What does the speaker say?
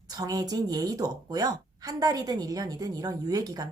정해진 예의도 없고요. 한 달이든 1년이든 이런 유예기간.